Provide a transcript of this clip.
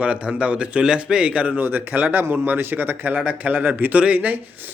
করার ধান্দা ওদের চলে আসবে। এই কারণে ওদের খেলাটা মন মানসিকতা খেলাটার ভিতরেই নাই।